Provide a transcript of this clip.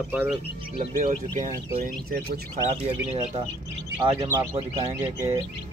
पर लंबे हो चुके हैं तो इनसे कुछ खाया पिया भी नहीं जाता। आज हम आपको दिखाएंगे कि।